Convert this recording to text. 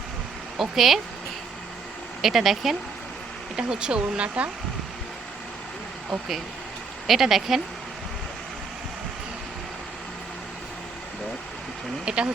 ওকে, এটা দেখেন, এটা হচ্ছে ওড়নাটা। ওকে, এটা দেখেন, এটা।